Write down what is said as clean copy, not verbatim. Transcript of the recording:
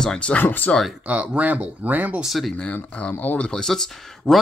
So sorry, Ramble City, man, all over the place. Let's run.